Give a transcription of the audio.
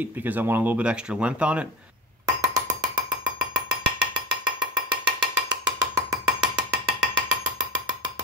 Because I want a little bit extra length on it.